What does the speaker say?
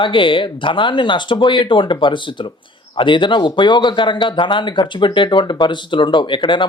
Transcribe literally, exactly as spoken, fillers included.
అలాగే ధనాన్ని నష్టపోయేటువంటి పరిస్థితులు, అది ఏదైనా ఉపయోగకరంగా ధనాన్ని ఖర్చు పెట్టేటువంటి పరిస్థితులు ఉండవు. ఎక్కడైనా.